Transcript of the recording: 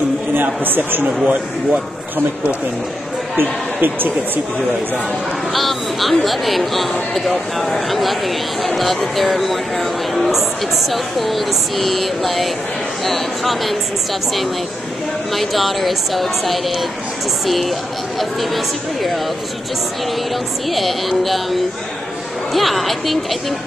In our perception of what comic book and big, big ticket superheroes are. I'm loving all the girl power. I'm loving it. I love that there are more heroines. It's so cool to see, like, comments and stuff saying, like, my daughter is so excited to see a female superhero, because you just, you don't see it. And yeah, I think.